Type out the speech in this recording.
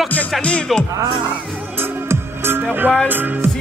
Los que se han ido. Da igual.